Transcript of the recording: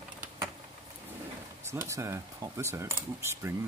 So let's pop this out. Oops, springs.